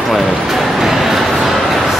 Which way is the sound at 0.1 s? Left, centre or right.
Centre.